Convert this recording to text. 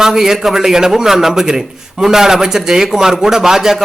ஏற்கவில்லை எனவும் நான் நம்புகிறேன். முன்னாள் அமைச்சர் ஜெயக்குமார் கூட பாஜக.